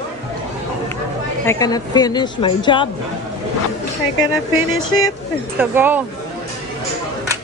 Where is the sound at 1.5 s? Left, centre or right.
Centre.